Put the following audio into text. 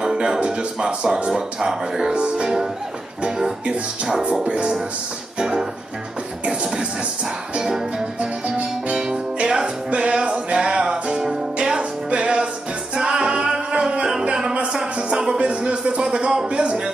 I'm down to just my socks, what time it is. It's time for business. It's business time. It's business. It's business time. When I'm down to my socks, it's time for business. That's what they call business.